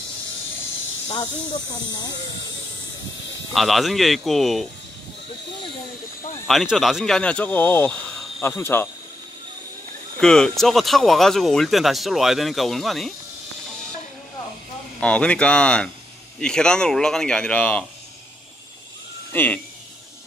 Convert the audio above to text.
낮은 것 같네. 아, 낮은 게 있고. 높은 게 재밌겠다. 아니, 저 낮은 게 아니라 저거. 아, 숨차. 그 저거 타고 와가지고 올 땐 다시 저로 와야 되니까 오는 거 아니? 어, 그니까 이 계단을 올라가는 게 아니라, 예.